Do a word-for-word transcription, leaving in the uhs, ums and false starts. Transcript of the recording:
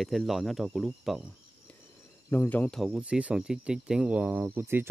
Thế lò nó cho cú lúc bảo nông trong thầu cú xí xong chỉ chỉ chính và cú xí.